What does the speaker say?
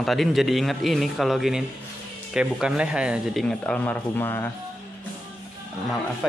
Tadi jadi ingat ini kalau gini, kayak bukan Leha ya, jadi ingat almarhumah apa.